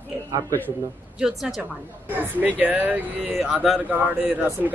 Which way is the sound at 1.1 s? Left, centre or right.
Centre.